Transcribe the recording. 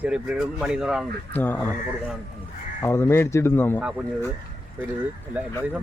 ചെറിയ പിള്ളേർ മണി എന്ന് ഒരാളുണ്ട്. അവിടെ കൊടുക്കണ. അവിടെ നിന്ന് മേടിച്ചിടുന്ന നമ്മ. ആ, കുഞ്ഞത് വലുത് എല്ലാ എല്ലാ.